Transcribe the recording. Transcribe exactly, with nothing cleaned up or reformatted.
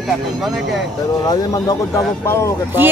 Pero nadie mandó a cortar los palos lo que estaba.